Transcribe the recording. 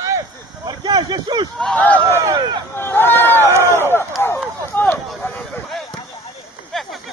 Marquage, Jesús.